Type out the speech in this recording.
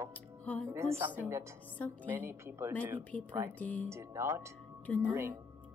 This is something that many people do, right? Do not bring.